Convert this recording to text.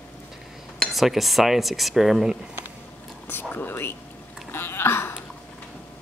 It's like a science experiment. It's gluey.